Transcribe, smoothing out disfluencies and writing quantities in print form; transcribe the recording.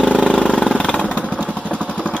(no speech)